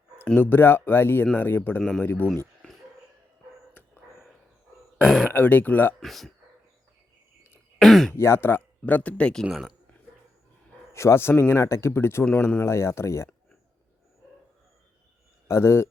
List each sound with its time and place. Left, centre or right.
0.3 s speech: left
5.0 s speech: centre
5.3 s speech: left
6.0 s speech: centre
7.8 s a sound: centre
8.1 s speech: left; by 9.5 s centre
9.5 s speech: centre
10.9 s speech: left
15.4 s speech: left